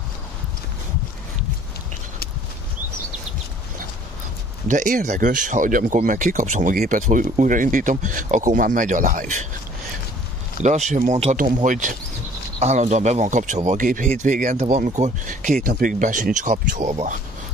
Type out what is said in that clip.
De érdekes, hogy amikor meg kikapcsolom a gépet, hogy újraindítom, akkor már megy a live. De azt sem mondhatom, hogy állandóan be van kapcsolva a gép hétvégente, valamikor két napig be sincs kapcsolva.